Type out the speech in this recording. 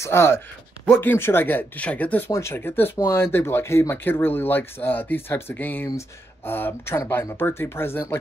What game should I get? Should I get this one? Should I get this one? They'd be like, hey, my kid really likes these types of games. I'm trying to buy him a birthday present.